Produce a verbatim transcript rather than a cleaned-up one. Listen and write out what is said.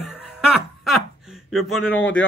You're putting it on with the